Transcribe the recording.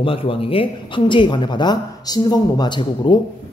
로마 교황에게 황제의 관을 받아 신성 로마 제국으로.